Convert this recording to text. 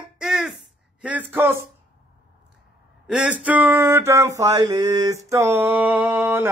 Is his cause. He stood and filed stone.